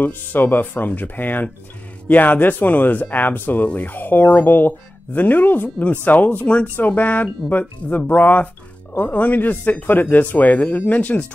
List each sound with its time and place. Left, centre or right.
0.0 s speech: left